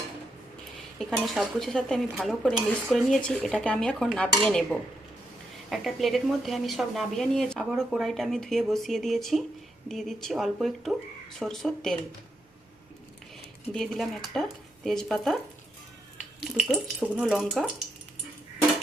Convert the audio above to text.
এখানে সব কিছুর সাথে আমি ভালো করে মিক্স করে নিয়েছি। এটাকে আমি এখন নাবিয়ে নেব। একটা প্লেটের মধ্যে আমি সব নাবিয়ে নিয়ে আবারও কড়াইটা আমি ধুয়ে বসিয়ে দিয়েছি। দিয়ে দিচ্ছি অল্প একটু সরষের তেল। দিয়ে দিলাম একটা তেজপাতা, দুটো শুকনো লঙ্কা।